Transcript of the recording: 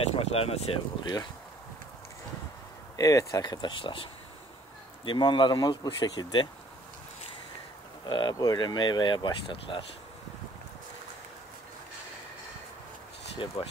Açmaklarına sebep oluyor. Evet arkadaşlar. Limonlarımız bu şekilde. Böyle meyveye başladılar. Çiçeğe başladılar.